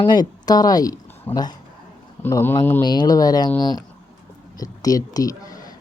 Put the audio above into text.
അങ്ങനെ എത്താറായി. അവിടെ നമ്മളങ്ങ് മേള് വരെ അങ്ങ് എത്തി.